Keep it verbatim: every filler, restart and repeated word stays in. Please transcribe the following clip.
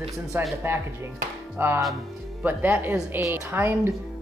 It's inside the packaging. Um, but that is a timed